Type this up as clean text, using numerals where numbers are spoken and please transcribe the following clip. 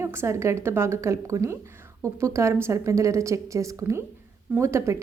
ఒకసారి గరిటెతో బాగా కలుపుకొని ఉప్పు కారం సరిపోయిందో లేదో చెక్ చేసుకుని మూత పెట్టి.